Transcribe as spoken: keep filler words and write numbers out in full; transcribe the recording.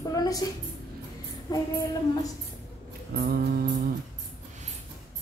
Kulo sih akhirnya lemas. Hmm.